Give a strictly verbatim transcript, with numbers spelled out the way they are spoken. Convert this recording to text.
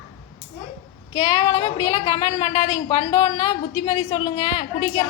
கேவலமாக இப்படியெல்லாம் கமெண்ட் பண்ணாதீங்க. பண்ணோன்னா புத்திமதி சொல்லுங்கள். குடிக்கிற.